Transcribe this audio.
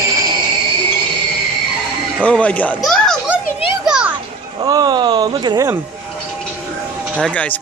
Oh my God. Oh, look at you guys. Oh, look at him. That guy's